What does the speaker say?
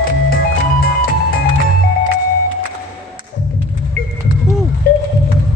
(no speech)